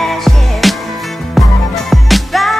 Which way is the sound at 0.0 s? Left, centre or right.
Centre.